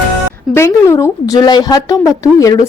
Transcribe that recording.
Bengaluru, July 19, ಎರಡು.